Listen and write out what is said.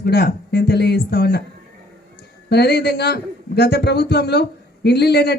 కూడా నేను తెలియజేస్తా ఉన్నా. మరి అదేవిధంగా గత ప్రభుత్వంలో ఇల్లు లేని.